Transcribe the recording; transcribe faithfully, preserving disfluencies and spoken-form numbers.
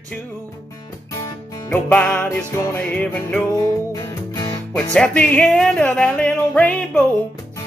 Two. Nobody's gonna ever know what's at the end of that little rainbow.